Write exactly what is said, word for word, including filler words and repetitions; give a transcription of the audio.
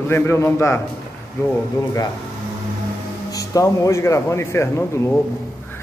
Lembrei o nome da, do, do lugar. Estamos hoje gravando em Fernando Lobo.